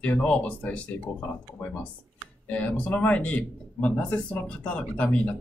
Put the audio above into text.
ていうのをお伝えしていこうかなと思います。その前に、なぜその肩の痛みになっ